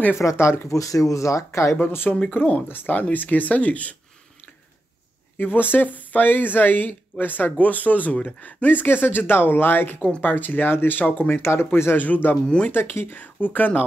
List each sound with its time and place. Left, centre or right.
0.2 s speech: left
1.8 s speech: left
2.1 s speech: left
2.7 s speech: left
5.4 s speech: left
9.9 s speech: left
10.2 s speech: left
11.4 s speech: left
12.0 s speech: left
12.4 s speech: left
12.7 s speech: left